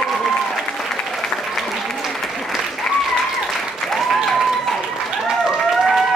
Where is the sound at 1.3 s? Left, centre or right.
Left.